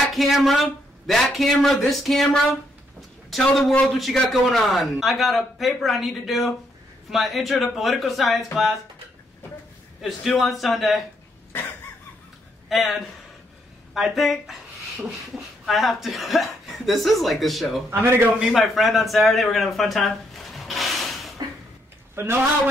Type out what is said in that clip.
That camera, that camera, this camera. Tell the world what you got going on. I got a paper I need to do for my intro to political science class. It's due on Sunday. And I think I have to... This is like this show. I'm gonna go meet my friend on Saturday. We're gonna have a fun time. But no hot